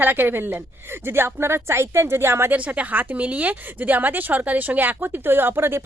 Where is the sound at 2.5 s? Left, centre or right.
Right.